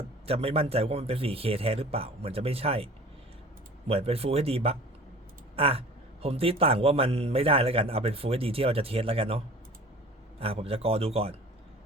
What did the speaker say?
จะไม่มั่นใจว่ามันเป็น 4K แท้หรือเปล่า เหมือนจะไม่ใช่ เหมือนเป็น Full HD บัก อ่ะ ผมตีต่างว่ามันไม่ได้แล้วกัน เอาเป็น Full HD ที่เราจะ test แล้วกันเนาะ ผมจะกรอดูก่อน